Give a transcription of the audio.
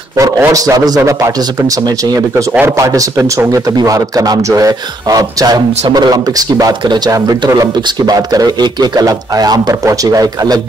और ज्यादा से ज्यादा पार्टिसिपेंट्स हमें चाहिए, because और पार्टिसिपेंट्स होंगे तभी भारत का नाम जो है, चाहे हम समर ओलंपिक्स की बात करें, चाहे हम विंटर ओलंपिक्स की बात करें, एक एक अलग आयाम पर पहुंचेगा, एक अलग।